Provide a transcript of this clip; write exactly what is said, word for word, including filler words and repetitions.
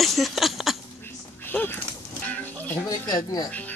Eh, baliktad nga.